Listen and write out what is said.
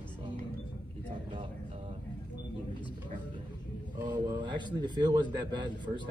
Can you talk about just preparing for that? Oh, well, actually, the field wasn't that bad in the first